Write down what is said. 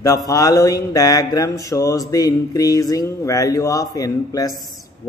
The following diagram shows the increasing value of n plus